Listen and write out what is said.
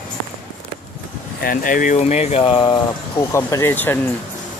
And I will make a full competition.